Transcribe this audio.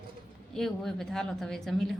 એવું હોય બધા. હાલો તો હવે જમી લે.